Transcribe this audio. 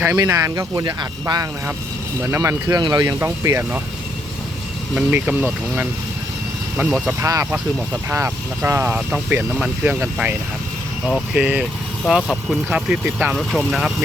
ช้ไม่นานก็ควรจะอัดบ้างนะครับ เหมือนน้ำมันเครื่องเรายังต้องเปลี่ยนเนาะ มันมีกำหนดของมัน มันหมดสภาพก็คือหมดสภาพ แล้วก็ต้องเปลี่ยนน้ำมันเครื่องกันไปนะครับ โอเค ก็ขอบคุณครับที่ติดตามรับชมนะครับ